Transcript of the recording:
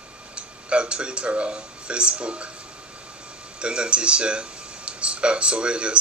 还有 Twitter 啊、Facebook 等等这些，所谓的。